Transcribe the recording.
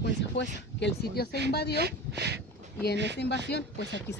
Fue esa, que el sitio se invadió y en esa invasión, pues aquí.